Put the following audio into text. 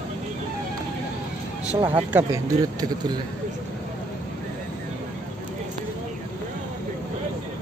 শালা হাত কাঁপে দূরের থেকে তুললে।